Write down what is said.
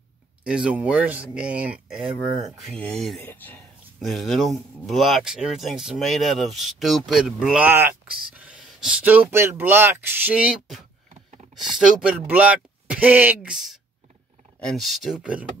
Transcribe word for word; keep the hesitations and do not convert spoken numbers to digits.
Is the worst game ever created. There's little blocks. Everything's made out of stupid blocks. Stupid block sheep. Stupid block pigs. And stupid